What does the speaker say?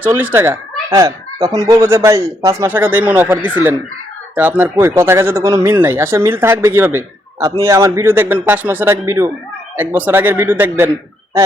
40 টাকা। হ্যাঁ, তখন বলবো যে ভাই 5 মাস আগে তো এমন অফার দিছিলেন, তো আপনার কই কথা কাজে তো কোনো মিল নাই। আসলে মিল থাকবে কিভাবে? আপনি আমার ভিডিও দেখবেন, 5 মাসের আগে ভিডিও, 1 বছর আগের ভিডিও দেখবেন। হ্যাঁ।